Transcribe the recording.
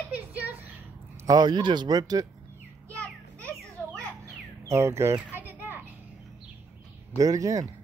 Is just. Oh, you just whipped it? Yeah, this is a whip. Okay. I did that. Do it again.